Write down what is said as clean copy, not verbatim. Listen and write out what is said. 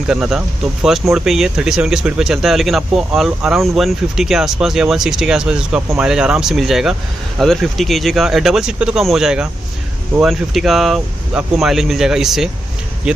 करना था। तो फर्स्ट मोड पे ये 37 की स्पीड पे चलता है, लेकिन आपको ऑल अराउंड 150 के आसपास या 160 के आसपास इसको आपको माइलेज आराम से मिल जाएगा। अगर 50 kg का डबल सीट पे तो कम हो जाएगा, 150 का आपको माइलेज मिल जाएगा इससे। ये।